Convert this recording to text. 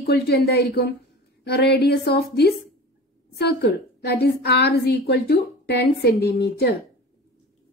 Equal to എന്തായിരിക്കും? Radius of this circle, that is r is equal to 10 centimetre.